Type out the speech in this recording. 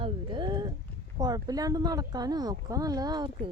അവര് കുഴപ്പമില്ലാണ്ട് നടക്കാനും ഒക്കെ നല്ലതാ അവർക്ക്.